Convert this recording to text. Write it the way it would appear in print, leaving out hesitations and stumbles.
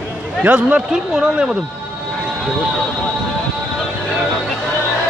Yaz bunlar Türk mü onu anlayamadım.